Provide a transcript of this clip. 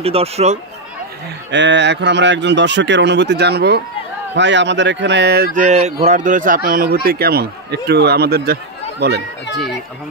দর্শক, এখন আমরা একজন দর্শকের অনুভূতি জানবো। ভাই, আমাদের এখানে যে ঘোড়ার দৌড় হয়েছে, আপনার অনুভূতি কেমন একটু আমাদের বলেন। জি।